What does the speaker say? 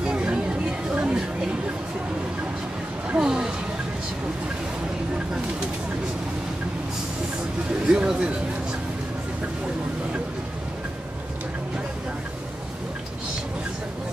電話せな。